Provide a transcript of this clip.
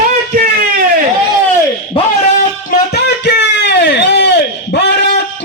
Bharat Mata key! Bharat.